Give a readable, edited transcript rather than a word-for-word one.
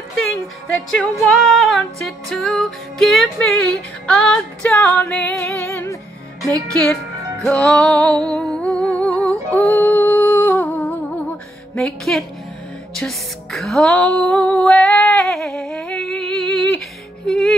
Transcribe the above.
Things that you wanted to give me, oh darling, make it go, make it just go away.